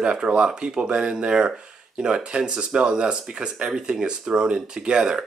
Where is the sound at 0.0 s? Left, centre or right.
Centre.